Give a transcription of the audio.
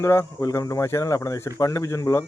বন্ধুরা, welcome to my channel. আপনারা দেখছেন পান্ডা বিজন ব্লগ।